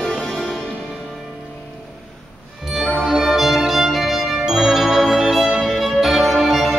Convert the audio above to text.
(no speech)